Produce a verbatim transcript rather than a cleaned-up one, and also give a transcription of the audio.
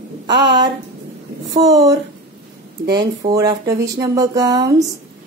R. Four. Then four after which number comes?